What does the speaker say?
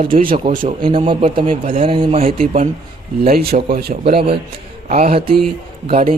જોઈ શકો છો, એ નંબર પર તમે વધારાની માહિતી પણ લઈ શકો છો, બરાબર? આ હતી ગાડી.